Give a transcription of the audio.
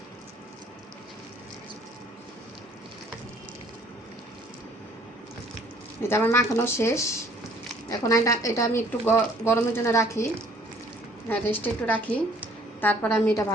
এটা আমার মাখানো শেষ। এখন এটা আমি একটু গরমের জন্য রাখি, হ্যাঁ রেস্টে একটু রাখি, তারপর আমি এটা।